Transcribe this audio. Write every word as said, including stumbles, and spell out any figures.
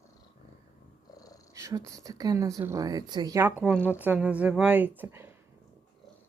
Що це таке називається? Як воно це називається?